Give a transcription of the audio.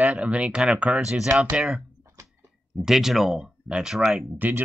Of any kind of currencies out there? Digital. That's right. Digital.